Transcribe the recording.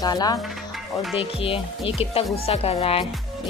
निकाला और देखिए ये कितना गुस्सा कर रहा है।